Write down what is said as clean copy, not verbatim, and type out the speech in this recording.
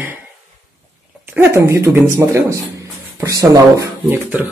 Я там в ютубе насмотрелась профессионалов некоторых.